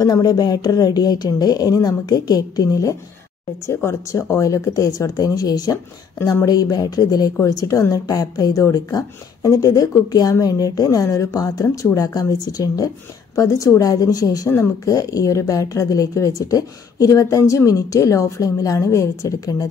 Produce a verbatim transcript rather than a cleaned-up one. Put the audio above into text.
അപ്പോൾ നമ്മുടെ batter ready ആയിട്ടുണ്ട്. ഇനി നമുക്ക് കേക്ക് ടിന്നിൽ വെച്ച് കുറച്ച് ഓയിലൊക്കെ തേച്ച് കൊടുത്തതിന് ശേഷം നമ്മുടെ ഈ ബാറ്റർ ഇതിലേക്ക് ഒഴിച്ചിട്ട് ഒന്ന് ടാപ്പ് ചെയ്ത് കൊടുക്കുക. എന്നിട്ടിത് കുക്ക് ചെയ്യാൻ വേണ്ടിയിട്ട് ഞാനൊരു പാത്രം ചൂടാക്കാൻ വെച്ചിട്ടുണ്ട്. അപ്പോൾ അത് ചൂടായതിന് ശേഷം നമുക്ക് ഈ ഒരു ബാറ്റർ അതിലേക്ക് വെച്ചിട്ട് ഇരുപത്തഞ്ച് മിനിറ്റ് ലോ ഫ്ലെയിമിലാണ് വേവിച്ചെടുക്കേണ്ടത്.